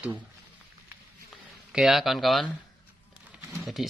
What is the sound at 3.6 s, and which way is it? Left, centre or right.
Speech, centre.